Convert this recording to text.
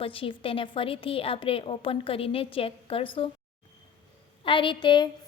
પછી તેને ફરીથી આપણે ઓપન કરીને ચેક કરશું. આ રીતે.